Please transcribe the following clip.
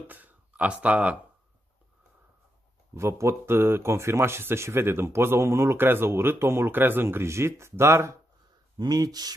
Asta vă pot confirma și se și vede din poză. Omul nu lucrează urât, omul lucrează îngrijit, dar mici,